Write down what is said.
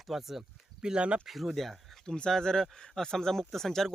महत्त्वाचं, पिल्लांना फिरू द्या. तुमचा जर समजा मुक्त संचार.